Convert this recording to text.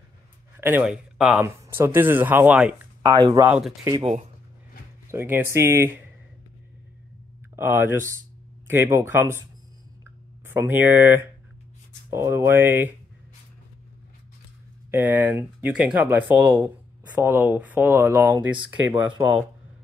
Anyway, so this is how I route the cable. So you can see, just cable comes from here all the way, and you can kind of like follow along this cable as well.